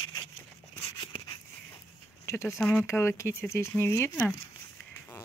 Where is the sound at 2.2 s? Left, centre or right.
Left.